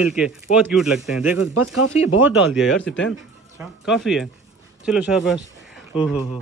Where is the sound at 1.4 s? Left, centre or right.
Left.